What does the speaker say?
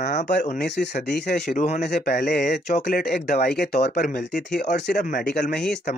यहाँ पर 19वीं सदी से शुरू होने से पहले चॉकलेट एक दवाई के तौर पर मिलती थी और सिर्फ मेडिकल में ही इस्तेमाल।